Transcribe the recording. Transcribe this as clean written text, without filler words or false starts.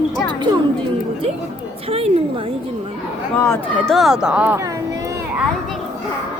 어떻게 움직인 거지? 살아있는 건 아니지만. 와, 대단하다. 아니, 아직.